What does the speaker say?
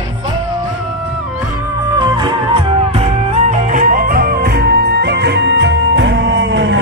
(no speech)